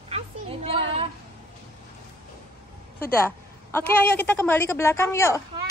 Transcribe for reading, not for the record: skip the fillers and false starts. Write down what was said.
Sudah. Oke, ayo kita kembali ke belakang yuk.